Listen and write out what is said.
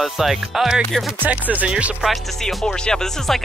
It's like, oh, Eric, you're from Texas and you're surprised to see a horse. Yeah, but this is like